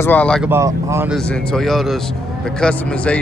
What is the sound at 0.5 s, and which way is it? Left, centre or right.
Speech, centre.